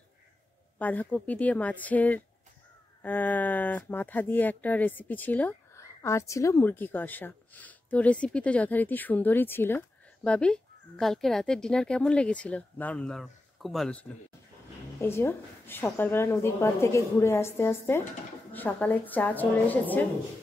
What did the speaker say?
বাঁধাকপি দিয়ে মাছের মাথা দিয়ে একটা রেসিপি ছিল, আর ছিল মুরগি কষা। তো রেসিপি তো যথারীতি সুন্দরই ছিল। বাবি, কালকে রাতের ডিনার কেমন লেগেছিল? দারুণ দারুণ, খুব ভালো ছিল। এই যে সকালবেলা নদীর পাড় থেকে ঘুরে আসতে আসতে সকালের চা চলে এসেছে।